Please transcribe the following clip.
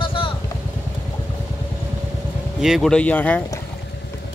ये गुड़ैया हैं।